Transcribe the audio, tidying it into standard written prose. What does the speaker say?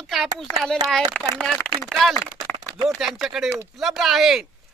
कापूस आलेला आहे 50 क्विंटल, जो त्यांच्याकडे उपलब्ध आहे.